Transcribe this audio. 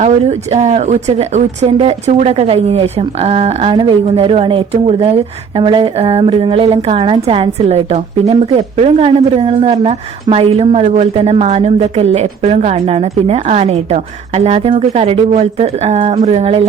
ആ ഒരു ഉച്ചേന്റെ ചൂടൊക്കെ കഴിഞ്ഞതിന് ശേഷം ആണ് വൈകുന്നേരമാണ് ഏറ്റവും കൂടുതൽ നമ്മൾ മൃഗങ്ങളെല്ലാം കാണാൻ ചാൻസ് ഉള്ളത് കേട്ടോ. പിന്നെ നമുക്ക് എപ്പോഴും കാണുന്ന മൃഗങ്ങളെന്ന് പറഞ്ഞാൽ മയിലും അതുപോലെ തന്നെ മാനും ഇതൊക്കെ അല്ലേ എപ്പോഴും കാണുന്നതാണ്. പിന്നെ ആന കേട്ടോ. അല്ലാതെ നമുക്ക് കരടി പോലത്തെ മൃഗങ്ങളെല്ലാം.